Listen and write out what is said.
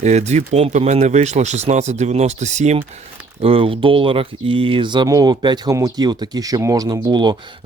Дві помпи в мене вийшло 16,97 в доларах і замовив 5 хомутів, такі, щоб можна було.